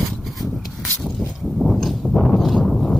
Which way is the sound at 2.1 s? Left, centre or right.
Centre.